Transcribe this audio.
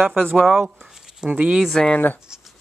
Stuff as well, and these, and